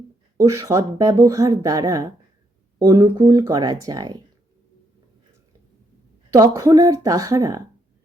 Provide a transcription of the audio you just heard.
ও সদ্ব্যবহার দ্বারা অনুকূল করা যায়। তখন আর তাহারা